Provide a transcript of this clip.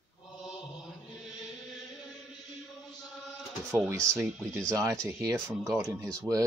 Before we sleep, we desire to hear from God in His Word.